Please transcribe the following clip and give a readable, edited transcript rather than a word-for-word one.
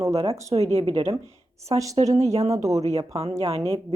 Olarak söyleyebilirim. Saçlarını yana doğru yapan, yani